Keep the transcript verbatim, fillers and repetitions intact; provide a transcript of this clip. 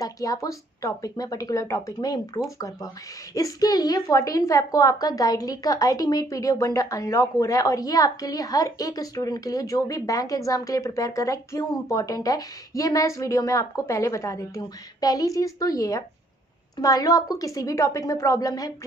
ताकि आप उस टॉपिक में, पर्टिकुलर टॉपिक में इंप्रूव कर पाओ। इसके लिए फोर्टीन फेब को आपका गाइडली का ultimate P D F bundle unlock हो रहा है और ये आपके लिए हर एक स्टूडेंट के लिए जो भी बैंक एग्जाम के लिए प्रिपेयर कर रहा है क्यों इंपॉर्टेंट है, ये मैं इस वीडियो में आपको पहले बता देती हूँ। पहली चीज़ तो ये है, मान लो आपको किसी भी टॉपिक में प्रॉब्लम है।